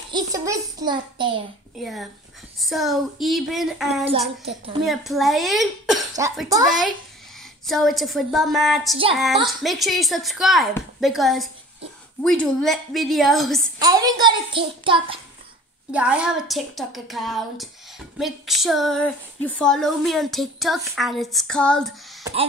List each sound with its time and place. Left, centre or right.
0.1 s a child's voice: centre
1.8 s speech: centre
13.8 s a child's voice: centre
22.2 s wail: centre